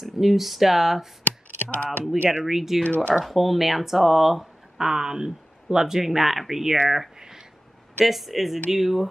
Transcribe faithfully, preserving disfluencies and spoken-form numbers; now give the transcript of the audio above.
Some new stuff. Um, we gotta redo our whole mantle. Um, love doing that every year. This is a new